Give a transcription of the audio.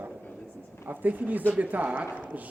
A w tej chwili zrobię tak,